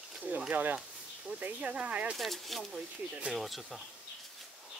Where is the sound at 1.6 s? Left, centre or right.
Right.